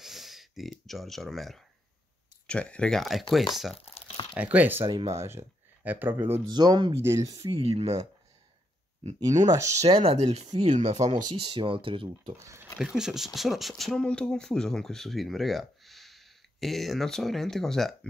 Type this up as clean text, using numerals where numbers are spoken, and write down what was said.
Di George Romero. Cioè, regà, è questa. È questa l'immagine. È proprio lo zombie del film. In una scena del film, famosissima oltretutto. Per cui sono molto confuso con questo film, regà. E non so veramente cosa.